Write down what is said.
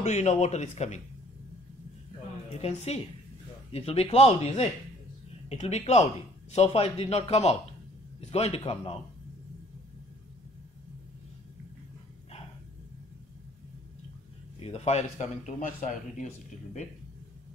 Do you know water is coming? You can see. It will be cloudy, is it? It will be cloudy. So far it did not come out. It's going to come now. If the fire is coming too much, so I reduce it a little bit.